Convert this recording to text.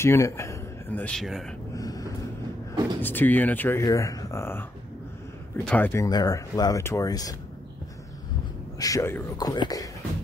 Unit and this unit. These two units right here, repiping their lavatories. I'll show you real quick.